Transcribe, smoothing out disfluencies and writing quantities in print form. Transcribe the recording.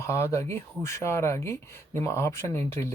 ಹಾಗಾಗಿ ಹುಷಾರಾಗಿ ನಿಮ್ಮ ಆಪ್ಷನ್ ಎಂಟ್ರಿ.